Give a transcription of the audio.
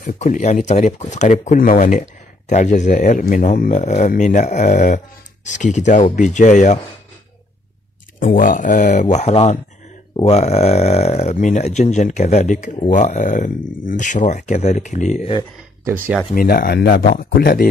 كل يعني تقريبا كل موانئ تاع الجزائر، منهم ميناء سكيكدا وبجاية ووهران وميناء جنجن كذلك، ومشروع كذلك لتوسعة ميناء عنابة. كل هذه.